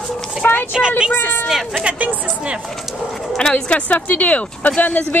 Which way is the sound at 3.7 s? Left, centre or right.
Left.